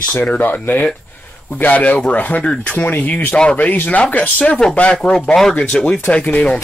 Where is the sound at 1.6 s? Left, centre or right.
Left.